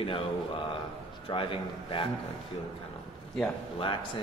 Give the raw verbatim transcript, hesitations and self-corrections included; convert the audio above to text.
You know, uh, driving back, like feeling kind of Yeah. relaxing.